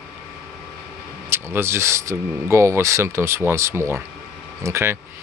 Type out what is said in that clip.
Let's just go over symptoms once more. Okay.